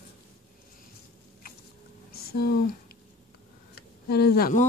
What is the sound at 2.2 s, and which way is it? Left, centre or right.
Speech, left.